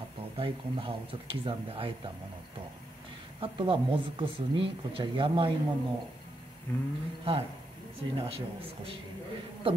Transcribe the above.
あと大根の葉をちょっと刻んであえたものと、あとはもずく酢にこちら山芋の、はい、すり流しを少し。あと。